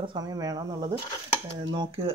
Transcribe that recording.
സമയം വേണമെന്നുള്ളത് നോക്കി.